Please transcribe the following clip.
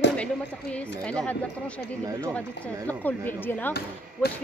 معلومات أخويا يوسف على هاد la tranche هذه اللي قلتو غادي تطلقوا البيع ديالها، واش؟